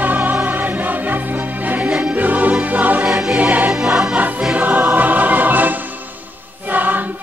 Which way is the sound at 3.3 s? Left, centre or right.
Right.